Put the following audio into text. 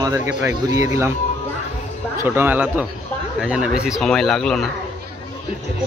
আমাদেরকে প্রায় ঘুরিয়ে দিলাম। ছোটো মেলা তো, তাই জন্য বেশি সময় লাগলো না।